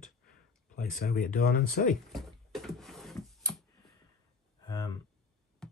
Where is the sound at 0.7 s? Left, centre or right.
Left.